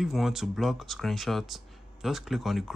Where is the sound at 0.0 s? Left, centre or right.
Centre.